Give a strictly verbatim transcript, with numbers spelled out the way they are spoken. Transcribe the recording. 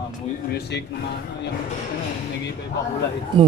Mu- Music, mga ano, yung ano, nag-iba-iba kulay.